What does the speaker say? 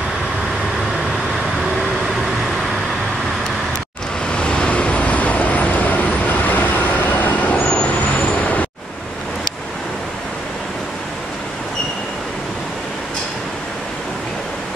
(no speech)